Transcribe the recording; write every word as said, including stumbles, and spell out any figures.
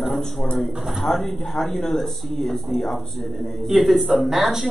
I'm just wondering, how did how do you know that C is the opposite and A is If it's the matching